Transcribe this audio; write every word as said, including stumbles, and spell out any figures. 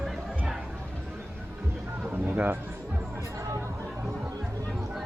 ตรงนี้ก็